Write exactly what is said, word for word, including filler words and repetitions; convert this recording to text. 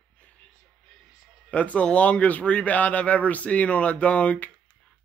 That's the longest rebound I've ever seen on a dunk.